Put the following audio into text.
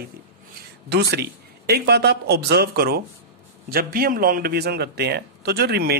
थी। दूसरी एक बात आप ऑब्जर्व करो, जब भी हम लॉन्ग डिवीजन करते हैं तो जो रिमाइंडर